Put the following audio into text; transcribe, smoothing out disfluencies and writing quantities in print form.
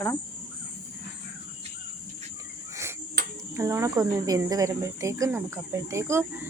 നല്ലോണമൊക്കെ ഒന്ന് വെന്ത് വരുമ്പോഴത്തേക്കും നമുക്കപ്പോഴത്തേക്കും.